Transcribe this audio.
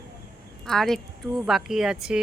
আর একটু বাকি আছে।